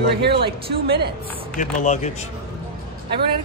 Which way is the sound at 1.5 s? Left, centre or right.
Left.